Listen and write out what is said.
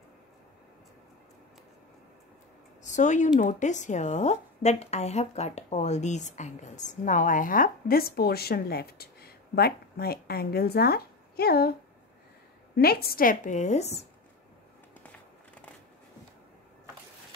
So you notice here that I have cut all these angles. Now I have this portion left, but my angles are here. Next step is,